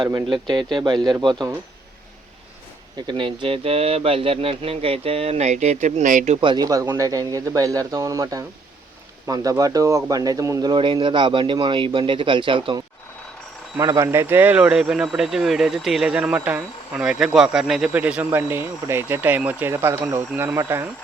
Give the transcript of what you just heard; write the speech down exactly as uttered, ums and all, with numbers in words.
ఆరు మినిట్లు ఎత్తే అయితే బయలుదేరిపోతాం. ఇక్కడ నుంచి అయితే బయలుదేరిన వెంటనే ఇంకైతే నైట్ అయితే నైట్ పది పదకొండు ఆ టైంకి అయితే బయలుదేరుతాం అనమాట. మనతో పాటు ఒక బండి అయితే ముందు లోడ్ అయింది కదా, ఆ బండి మనం ఈ బండి అయితే కలిసి వెళ్తాం. మన బండి అయితే లోడ్ అయిపోయినప్పుడు అయితే వీడియో అయితే తీయలేదనమాట. మనం అయితే గోకర్ణ అయితే పెట్టేసాం బండి. ఇప్పుడైతే టైం వచ్చి అయితే పదకొండు అవుతుంది అనమాట.